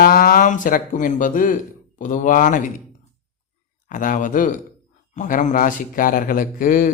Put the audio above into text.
சிறக்கும் என்பது பொதுவான விதி. அதாவது மகரம் ராசிக்காரர்களுக்கு.